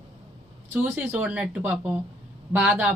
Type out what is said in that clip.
చూసి చూడనట్టు పాపం బాధ.